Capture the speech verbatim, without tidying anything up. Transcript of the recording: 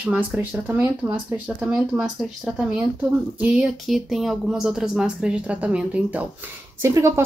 Máscara de tratamento, máscara de tratamento, máscara de tratamento, e aqui tem algumas outras máscaras de tratamento, então. Sempre que eu posso